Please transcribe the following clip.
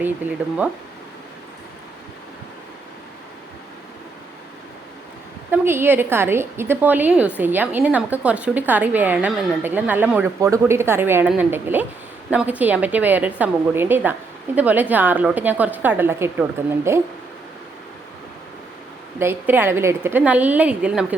ഇതിലിടുമ്പോൾ നമുക്ക് ഈ ഒരു കറി ഇതുപോലെയും യൂസ് ചെയ്യാം. ഇനി നമുക്ക് കുറച്ചുകൂടി കറി വേണം എന്നുണ്ടെങ്കിൽ, നല്ല മുഴുപ്പോട് കൂടിയിട്ട് കറി വേണമെന്നുണ്ടെങ്കിൽ നമുക്ക് ചെയ്യാൻ പറ്റിയ വേറൊരു സംഭവം കൂടിയുണ്ട്. ഇതാ ഇതുപോലെ ജാറിലോട്ട് ഞാൻ കുറച്ച് കടലൊക്കെ ഇട്ട് കൊടുക്കുന്നുണ്ട്. ഇതാ ഇത്ര അളവിലെടുത്തിട്ട് നല്ല രീതിയിൽ നമുക്ക്